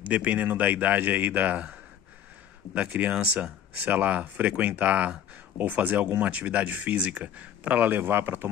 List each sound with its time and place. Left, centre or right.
0.1 s speech: right